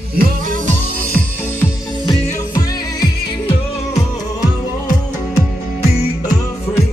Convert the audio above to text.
No, I won't be afraid. No, I won't be afraid.